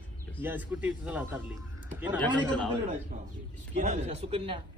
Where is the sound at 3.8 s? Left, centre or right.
Centre.